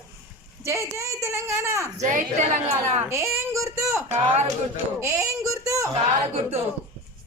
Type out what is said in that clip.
జై జై తెలంగాణ. జై తెలంగాణ. ఏం గుర్తు? కారు గుర్తు. ఏం గుర్తు? కారు గుర్తు.